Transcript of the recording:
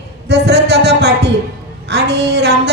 दशरथदादा पाटील आणि रामदास.